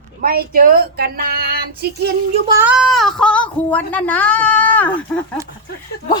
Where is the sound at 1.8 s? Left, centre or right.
Right.